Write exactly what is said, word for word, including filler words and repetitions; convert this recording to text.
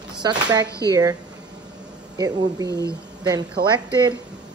Sucked back here, it will be then collected.